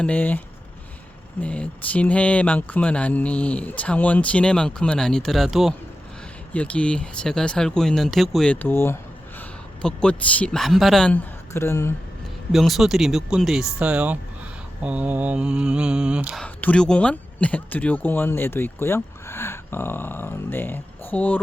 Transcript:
네, 진해만큼은 아니, 창원 진해만큼은 아니더라도 여기 제가 살고 있는 대구에도 벚꽃이 만발한 그런 명소들이 몇 군데 있어요. 두류공원? 네, 두류공원에도 있고요. 네,